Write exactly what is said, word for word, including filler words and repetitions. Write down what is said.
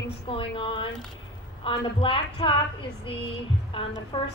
Things going on. On the blacktop is the, on the first.